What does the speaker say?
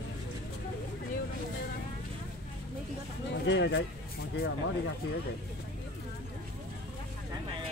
Ngoài kia rồi chị, ngoài kia mới đi ra kia đó chị.